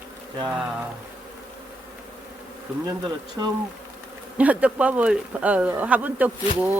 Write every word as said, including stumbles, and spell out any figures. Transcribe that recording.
자, 금년 들어 처음 떡밥을 어, 화분떡 주고.